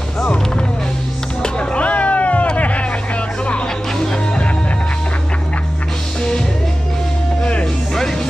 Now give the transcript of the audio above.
Oh. There we go. Come on. Hey, ready?